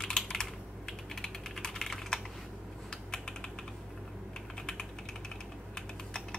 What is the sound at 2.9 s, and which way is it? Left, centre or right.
Typing, centre.